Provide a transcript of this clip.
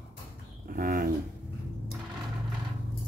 2.